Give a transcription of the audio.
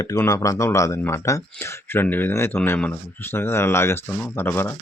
గట్టిగా ఉన్న ప్రాంతం రాదనమాట. చూడండి, ఈ విధంగా అయితే ఉన్నాయి మనకు. చూస్తున్నారు కదా, అలా లాగేస్తున్నాం బరబర.